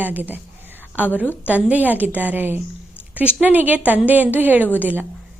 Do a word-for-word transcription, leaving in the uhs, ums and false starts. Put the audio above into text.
ಆಗಿದೆ. ಅವರು ತಂದೆಯಾಗಿದ್ದಾರೆ. ಕೃಷ್ಣನಿಗೆ ತಂದೆ ಎಂದು ಹೇಳುವುದಿಲ್ಲ.